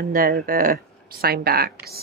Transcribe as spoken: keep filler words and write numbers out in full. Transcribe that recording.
And they're the same backs.